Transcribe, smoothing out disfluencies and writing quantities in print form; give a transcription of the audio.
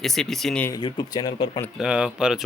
એસીપીસીની YouTube channel પર પણ.